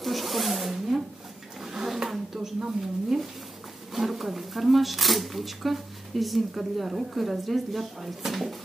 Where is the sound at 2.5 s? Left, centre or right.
Centre.